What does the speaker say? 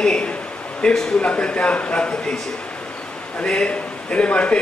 એક સ્કૂલ આપણે ત્યાં પ્રાપ્ત થઈ છે અને એને માટે.